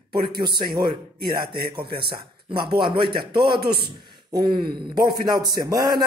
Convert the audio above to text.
porque o Senhor irá te recompensar. Uma boa noite a todos, um bom final de semana.